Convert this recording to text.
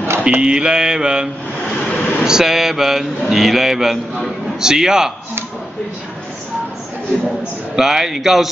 11 7 11 11号，来，你告诉。